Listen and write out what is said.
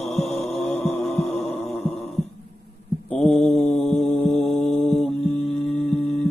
Om.